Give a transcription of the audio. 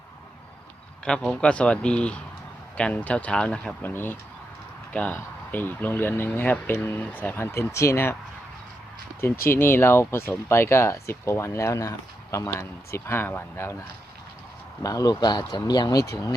ครับผมก็สวัสดี กันเช้าๆนะครับ วันนี้ ก็เป็นอีกโรงเรือนหนึ่งนะครับ เป็นสายพันธุ์เทนชินะครับ เทนชินี่เราผสมไปก็10กว่าวันแล้วนะครับ ประมาณ15วันแล้วนะครับ บางลูกก็อาจจะยังไม่ถึง